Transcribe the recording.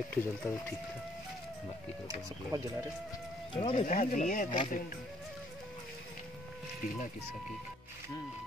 एक ठो जलता तो ठीक था, बाकी सबको जला रहे। चलो दिए तो पिघला किसका केक।